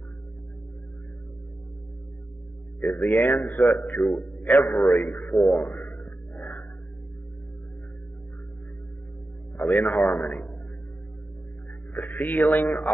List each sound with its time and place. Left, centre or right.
2.8 s speech: centre
4.1 s a man's voice: left
4.5 s speech: centre
5.6 s a sound: left
9.7 s speech: centre
11.9 s speech: left